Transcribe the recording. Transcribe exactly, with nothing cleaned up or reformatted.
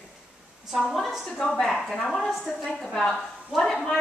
So I want us to go back and I want us to think about what it might